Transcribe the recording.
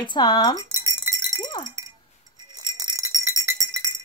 Tom? Yeah.